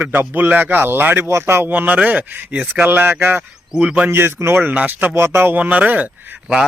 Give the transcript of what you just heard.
డబ్బులు లేక అల్లాడిపోతా ఉన్నారు. ఇసుక లేక కూలి పని చేసుకునే వాళ్ళు నష్టపోతా ఉన్నారు.